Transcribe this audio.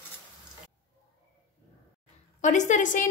और इस तरह से।